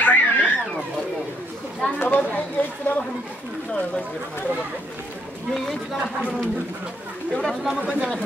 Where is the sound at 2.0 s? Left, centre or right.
Left.